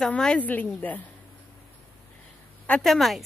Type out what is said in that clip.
Mais linda. Até mais!